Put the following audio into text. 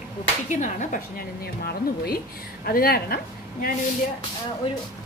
പൊട്ടിക്കുന്നതാണ്, പക്ഷെ ഞാനിന്ന് മറന്നുപോയി. അത് കാരണം ഞാനിതിന്റെ ഒരു